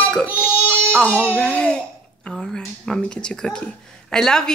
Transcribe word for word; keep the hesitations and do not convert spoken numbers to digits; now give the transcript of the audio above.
Cookie. All right. All right. Mommy, get you a cookie. I love you.